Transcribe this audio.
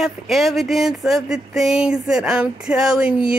Have evidence of the things that I'm telling you.